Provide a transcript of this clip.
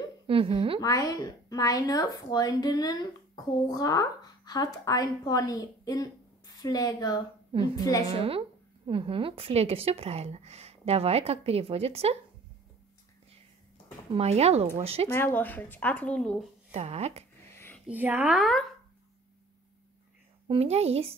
Угу. Meine Freundin Cora hat ein Pony in Pflege. In Pflege. Угу. Pflege, все правильно. Давай, как переводится? Моя лошадь. Моя лошадь от Лулу. Так. Я. У меня есть.